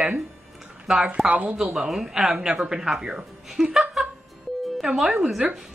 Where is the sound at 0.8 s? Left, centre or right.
Centre.